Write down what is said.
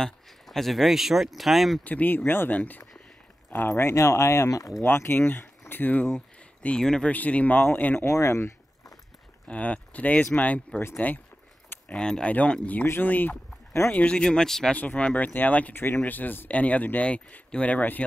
Has a very short time to be relevant. Right now I am walking to the University Mall in Orem. Today is my birthday, and I don't usually do much special for my birthday. I like to treat them just as any other day, do whatever I feel.